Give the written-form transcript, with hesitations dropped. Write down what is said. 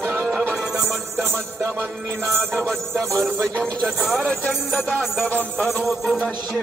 మట్టమట్టమన్నినాదవట్టమర్వయం చకార చండ తాండవం తనోతు.